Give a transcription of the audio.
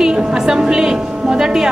Assembly మొదటి.